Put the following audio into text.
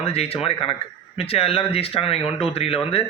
வந்து ஜெயிச்ச மாதிரி கணக்கு. மிச்சம் எல்லாரும் ஜெயிச்சிட்டாங்கன்னு வைங்க. 1 2 3ல வந்து.